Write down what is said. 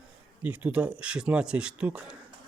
Їх тут 16 штук.